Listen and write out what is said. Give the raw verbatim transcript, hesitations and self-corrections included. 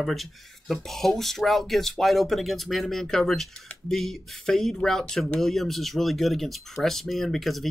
The post route gets wide open against man-to-man coverage. The fade route to Williams is really good against press man because if he